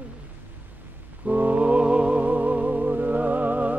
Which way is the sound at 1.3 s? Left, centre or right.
Right.